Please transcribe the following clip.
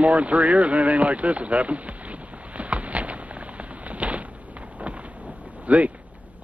More than 3 years anything like this has happened. Zeke.